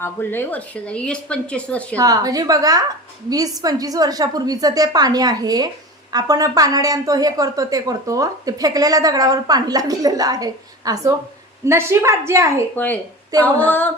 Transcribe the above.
अगं लय वर्ष झाली, 20-25 वर्ष झाली. म्हणजे बघा, 20-25 वर्षापूर्वीचं ते पाणी आहे. आपण पानाडे आणतो, हे करतो, ते करतो, ते फेकलेल्या दगडावर पाणी लागलेलं आहे. असो, नशिबात जे आहे होय. ते अहो.